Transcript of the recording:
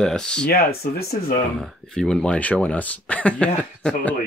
This. Yeah, so this is if you wouldn't mind showing us. Yeah, totally.